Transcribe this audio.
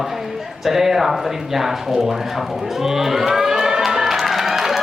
จะได้รับปริญญาโทนะครับผมที่